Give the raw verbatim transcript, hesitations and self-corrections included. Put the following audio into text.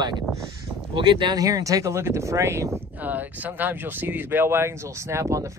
Wagon. We'll get down here and take a look at the frame. Uh, sometimes you'll see these bale wagons will snap on the